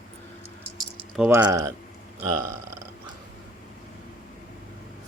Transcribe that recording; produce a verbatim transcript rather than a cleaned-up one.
เพราะว่าเอ่อ